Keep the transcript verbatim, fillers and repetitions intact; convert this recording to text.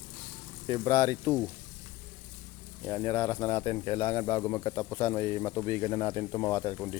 February two. Yan, niraras na natin. Kailangan bago magkatapusan, may matubigan na natin ito, ma-water condition.